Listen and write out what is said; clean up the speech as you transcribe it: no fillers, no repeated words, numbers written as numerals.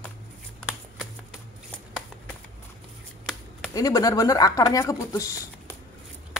Ini benar-benar akarnya keputus.